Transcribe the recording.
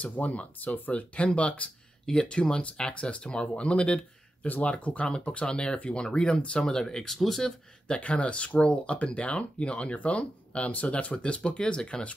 Of 1 month. So for $10, you get 2 months access to Marvel Unlimited. There's a lot of cool comic books on there if you want to read them. Some of them are exclusive that kind of scroll up and down, you know, on your phone. So that's what this book is. It kind of